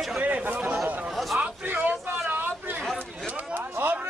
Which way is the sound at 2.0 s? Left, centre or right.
Right.